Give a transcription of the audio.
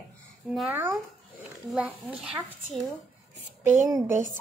Now, we have to spin this.